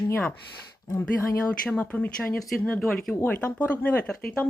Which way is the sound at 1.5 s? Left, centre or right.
Centre.